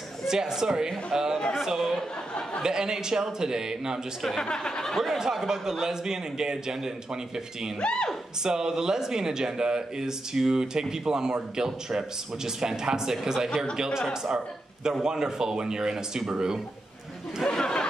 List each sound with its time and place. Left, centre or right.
0.3 s a man's voice: right
2.6 s speech: right
4.4 s speech: left
5.2 s speech: centre
7.8 s speech: left
8.5 s speech: right
17.5 s speech: left